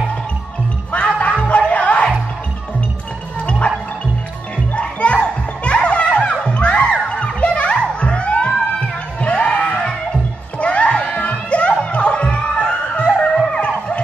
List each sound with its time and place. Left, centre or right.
0.9 s music: left
3.4 s music: left
4.7 s music: left